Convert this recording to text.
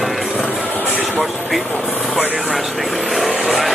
Just watch the people. It's quite interesting.